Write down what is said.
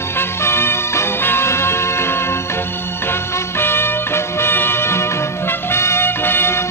(no speech)